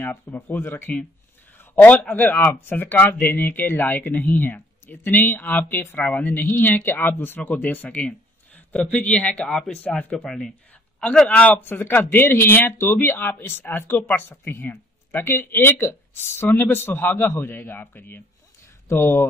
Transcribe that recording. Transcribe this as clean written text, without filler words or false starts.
आप को महफूज रखें। और अगर आप सदका देने के लायक नहीं हैं, इतनी आपके फरावानी नहीं है कि आप दूसरों को दे सकें, तो फिर यह है कि आप इस आयत को पढ़ लें। अगर आप सदका दे रही हैं तो भी आप इस आयत को पढ़ सकते हैं, ताकि एक सोने पे सुहागा हो जाएगा आपके लिए। तो।